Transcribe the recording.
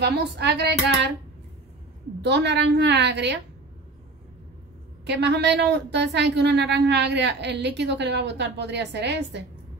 Vamos a agregar 2 naranjas agrias, que más o menos ustedes saben que una naranja agria, el líquido que le va a botar podría ser este.